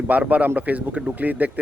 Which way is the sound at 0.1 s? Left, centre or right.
Right.